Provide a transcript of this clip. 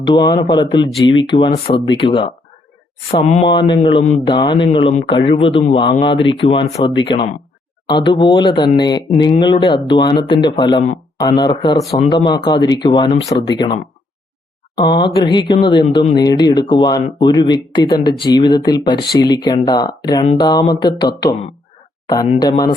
അധ്വാന ഫലത്തിൽ ജീവിക്കുവാൻ ശ്രദ്ധിക്കുക. സമ്മാനങ്ങളും ദാനങ്ങളും കഴിവതും വാങ്ങാതിരിക്കുവാൻ ശ്രദ്ധിക്കണം. അതുപോലെ തന്നെ നിങ്ങളുടെ അധ്വാനത്തിന്റെ ഫലം അനർഹർ സ്വന്തമാക്കാതിരിക്കുവാനും ശ്രദ്ധിക്കണം. ആഗ്രഹിക്കുന്നതെന്തും നേടിയെടുക്കുവാൻ ഒരു വ്യക്തി തന്റെ ജീവിതത്തിൽ പരിശീലിക്കേണ്ട രണ്ടാമത്തെ തത്വം തന്റെ മനസ്സ്.